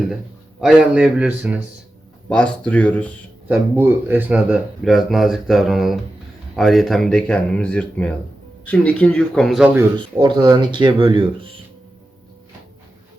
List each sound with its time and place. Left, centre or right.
0.6 s speech: centre
3.5 s speech: centre
9.9 s speech: right